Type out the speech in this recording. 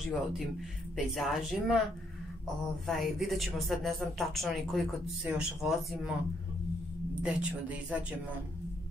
Uživa u tim pejzažima. Ovaj, vidjet ćemo sad, ne znam tačno ni koliko se još vozimo, gde ćemo da izađemo.